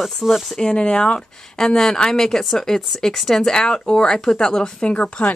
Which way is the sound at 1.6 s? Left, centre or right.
Centre.